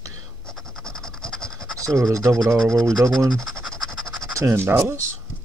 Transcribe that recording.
So this double dollar, what are we doubling? $10.